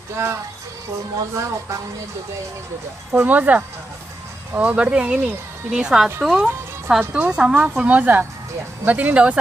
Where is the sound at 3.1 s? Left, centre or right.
Right; by 6.4 s centre.